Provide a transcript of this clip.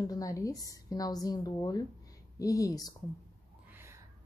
Do nariz, finalzinho do olho e risco.